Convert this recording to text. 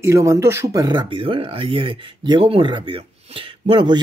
Y lo mandó súper rápido, ¿eh? Ahí llegó muy rápido. Bueno, pues.